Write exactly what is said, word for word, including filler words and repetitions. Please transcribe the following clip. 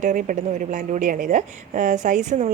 പെടുന്ന ഒരു പ്ലാന്റ് കൂടിയാണിത്. സൈസ് നമ്മൾ.